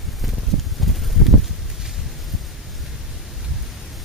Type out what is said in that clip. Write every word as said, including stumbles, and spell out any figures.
(no speech)